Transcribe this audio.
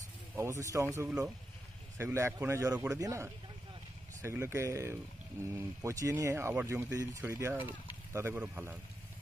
অবশিষ্ট অংশগুলো সেগুলো এক কোণে জড়ো করে দিয়ে না, সেগুলোকে পচিয়ে নিয়ে আবার জমিতে যদি ছড়িয়ে দেওয়া হয় তাতে করে ভালো হবে।